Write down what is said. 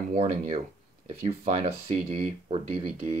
Warning you, if you find a CD or DVD